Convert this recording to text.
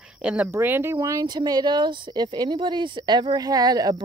And the Brandywine tomatoes, if anybody's ever had a